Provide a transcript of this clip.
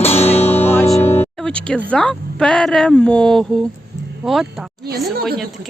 Побачимо. Дівчатки, за перемогу. От так. Сьогодні таке.